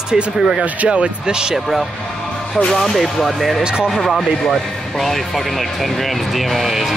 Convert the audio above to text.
Tasting pre-workouts. Joe, it's this shit, bro. Harambe blood, man. It's called Harambe blood. Probably fucking like 10 grams DMA.